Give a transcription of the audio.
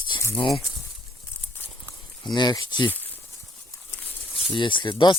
Ну, не ахти. Если дасть.